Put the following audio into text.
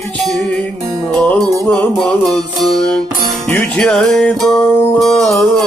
için ağlamasın. Yüce dağlar.